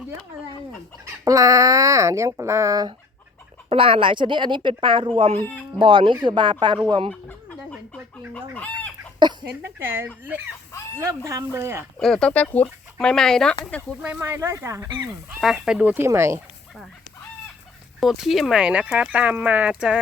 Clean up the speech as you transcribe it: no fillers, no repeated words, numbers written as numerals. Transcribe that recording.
เลี้ยงอะไรเนี่ย ปลาเลี้ยงปลา ปลาหลายชนิด อันนี้เป็นปลารวม บ่อนี้คือบาปลารวม ได้เห็นตัวจริงแล้วเนี่ยเห็นตั้งแต่เริ่มทำเลยอ่ะ เออตั้งแต่ขุดใหม่ๆเนาะ ตั้งแต่ขุดใหม่ๆเลยจ้ะ ไปดูที่ใหม่ ไป ดูที่ใหม่นะคะ ตามมาจ้า